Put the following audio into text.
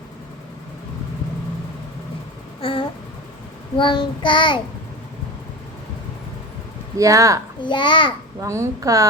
వంకాయ. Yeah. Yeah. వంకాయ.